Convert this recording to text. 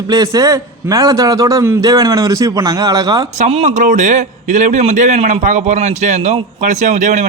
Place. மேலத்தளத்தோட Devayani madam receive பண்ணாங்க அழகா. செம்ம க்ரௌடு. இதில் எப்படி நம்ம தேவயானி மேடம் பார்க்க போகிறோம்னு நினச்சிட்டே இருந்தோம். கடைசியாக தேவயானி.